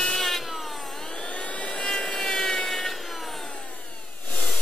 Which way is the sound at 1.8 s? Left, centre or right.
Centre.